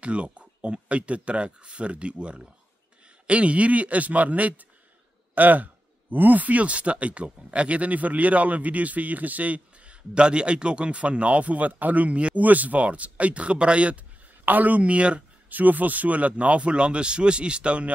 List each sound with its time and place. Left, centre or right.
0.0 s speech: right
10.1 s speech: right
12.4 s speech: right
14.4 s speech: right
15.5 s speech: right